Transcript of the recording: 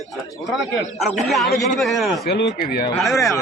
சொல்றத கேளு. அட உண்மையா ஆடை சுத்தி கேக்குறேன். செலவுக்கு இதுயா? தலைவரே.